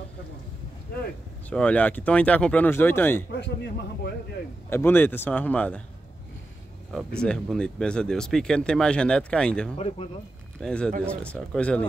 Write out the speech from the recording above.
Deixa eu olhar aqui. Então a gente tá comprando os dois também. É bonita, são arrumadas. Ó, bezerro bonito, benza a Deus. Os pequenos tem mais genética ainda, viu? Benza a Deus, pessoal. Coisa linda.